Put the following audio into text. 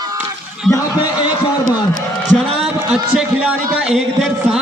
यहाँ पे एक और बार जनाब अच्छे खिलाड़ी का एक देर।